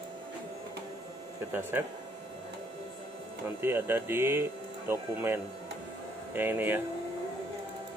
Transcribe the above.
Kita save. Nanti ada di dokumen yang ini ya.